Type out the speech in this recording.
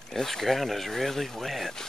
This ground is really wet.